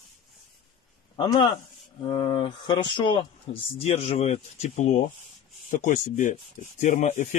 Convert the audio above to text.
Она хорошо сдерживает тепло. Такой себе термоэффект.